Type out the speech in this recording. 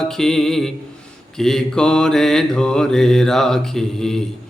রাখি, কি করে ধরে রাখি।